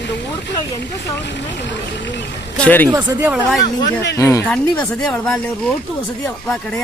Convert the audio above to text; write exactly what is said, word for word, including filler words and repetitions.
இந்த ஊருக்குள்ள எந்த சௌகரியமுமே எங்களுக்கு இல்லைங்க. சரிங்க. வசதி அவ்வளவா இல்லைங்க. தண்ணி வசதி அவ்வளவா இல்லை, ரோட்டு வசதி அவ்வளவா கிடையாது.